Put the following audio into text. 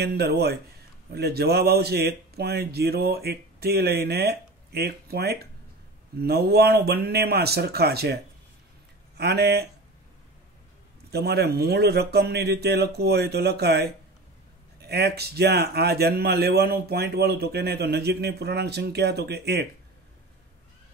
અંદર હોય, એટલે જવાબ આવશે 1.01થી લઈને 1.99, બંનેમાં સરખા છે. આને તમારે મૂળ રકમની રીતે લખવું હોય તો લખાય એક્સ, જ્યાં આ ધ્યાનમાં લેવાનું પોઈન્ટવાળું, તો કે નહીં, તો નજીકની પૂર્ણાંક સંખ્યા તો કે 1.